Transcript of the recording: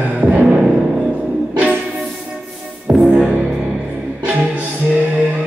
Just